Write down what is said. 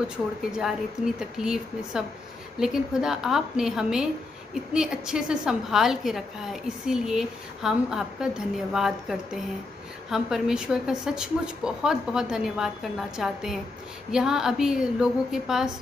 छोड़ के जा रहे, इतनी तकलीफ़ में सब, लेकिन खुदा आपने हमें इतने अच्छे से संभाल के रखा है, इसीलिए हम आपका धन्यवाद करते हैं। हम परमेश्वर का सचमुच बहुत बहुत धन्यवाद करना चाहते हैं। यहाँ अभी लोगों के पास।